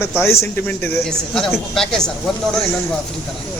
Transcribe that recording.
ತಾಯಿ ಸೆಂಟಿಮೆಂಟ್ ಇದೆ. ಎಸ್, ಅದೇ ಪ್ಯಾಕೇಜ್ ಸರ್. ಒಂದು ನೋಡಿದ್ರೆ ಇನ್ನೊಂದು ಫ್ರೀ ಥರ.